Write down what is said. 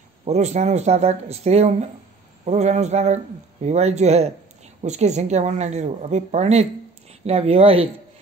पुरुष अनुस्नातक, स्त्री पुरुष अनुस्नातक विवाहित जो है उसकी संख्या 192। अभी परिणित या विवाहित।